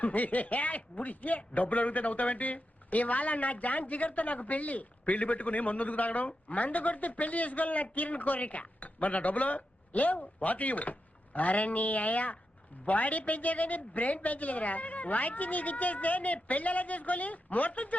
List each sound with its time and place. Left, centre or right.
0.0 s a man's voice: left